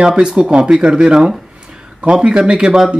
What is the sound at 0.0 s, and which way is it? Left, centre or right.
Speech, right.